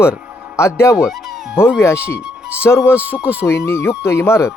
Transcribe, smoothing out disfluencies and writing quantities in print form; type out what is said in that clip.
अद्ययावत भव्य अशी सर्व सुखसोयींनी युक्त इमारत.